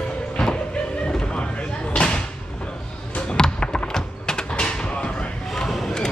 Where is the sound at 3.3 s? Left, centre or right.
Centre.